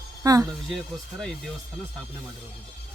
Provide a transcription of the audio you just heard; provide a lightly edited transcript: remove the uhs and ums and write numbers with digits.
ಅವನ ವಿಜಯಕ್ಕೋಸ್ಕರ ಈ ದೇವಸ್ಥಾನ ಸ್ಥಾಪನೆ ಮಾಡಿರೋದು ಇದು.